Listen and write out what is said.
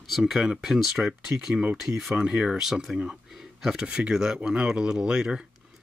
Some kind of pinstripe tiki motif on here or something. I'll have to figure that one out a little later.